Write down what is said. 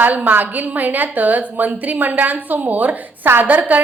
मागील महिन्यातच मंत्रिमंडळासमोर सादर.